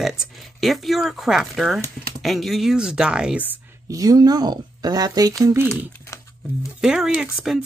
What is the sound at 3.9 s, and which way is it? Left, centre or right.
Speech, right.